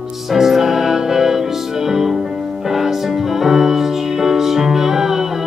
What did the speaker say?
Since I love you so, I suppose you should know.